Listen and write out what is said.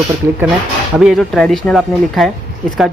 ऊपर क्लिक करना है। अभी ये जो ट्रेडिशनल आपने लिखा है इसका।